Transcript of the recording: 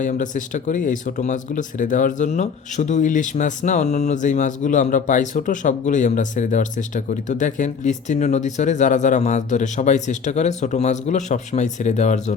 আমরা চেষ্টা করি এই ছোট মাছগুলো ছেড়ে দেওয়ার জন্য। শুধু ইলিশ মাছ না, অন্যান্য যেই মাছগুলো আমরা পাই ছোট, সবগুলোই আমরা ছেড়ে দেওয়ার চেষ্টা করি। তো দেখেন বিস্তীর্ণ নদী চরে যারা যারা মাছ ধরে সবাই চেষ্টা করে ছোট মাছগুলো সবসময় ছেড়ে দেওয়ার জন্য।